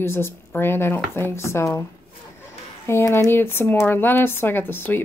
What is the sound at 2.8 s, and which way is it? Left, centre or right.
Speech, left.